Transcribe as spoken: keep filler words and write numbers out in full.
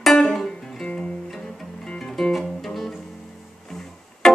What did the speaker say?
(no speech)